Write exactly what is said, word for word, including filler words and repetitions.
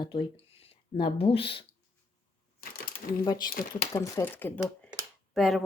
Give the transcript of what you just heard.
Той на бус. Бачите, тут конфетки до першого.